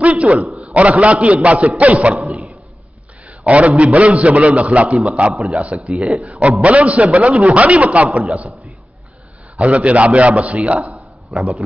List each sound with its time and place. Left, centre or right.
0.0 s a sound: right
0.7 s a man's voice: right
3.3 s a man's voice: right
5.9 s speech: centre
6.6 s a man's voice: right
9.6 s a man's voice: right
11.3 s speech: centre